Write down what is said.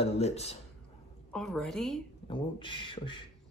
The lips. Already? I won't shush.